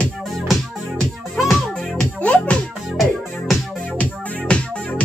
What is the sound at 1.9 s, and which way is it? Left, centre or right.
Music, centre.